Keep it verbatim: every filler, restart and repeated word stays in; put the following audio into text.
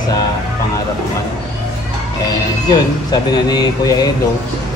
Sa pangarap mo. Ano. And yun, sabi nga ni Kuya Edo,